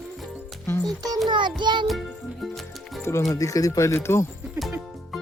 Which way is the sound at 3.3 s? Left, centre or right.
Left.